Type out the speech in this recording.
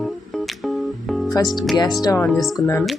First gas stove on చేసుకున్నాను.